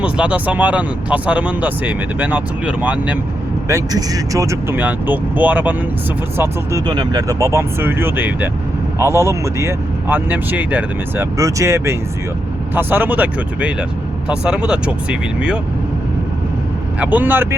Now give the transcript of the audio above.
Lada Samara'nın tasarımını da sevmedi. Ben hatırlıyorum annem, ben küçücük çocuktum yani bu arabanın sıfır satıldığı dönemlerde babam söylüyordu evde alalım mı diye. Annem şey derdi mesela, böceğe benziyor. Tasarımı da kötü beyler. Tasarımı da çok sevilmiyor. Ya bunlar bir